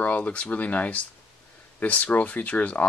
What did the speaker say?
Overall, it looks really nice. This scroll feature is